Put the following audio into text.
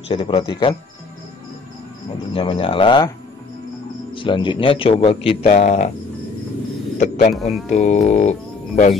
Bisa diperhatikan, modulnya menyala. Selanjutnya coba kita tekan untuk bagian.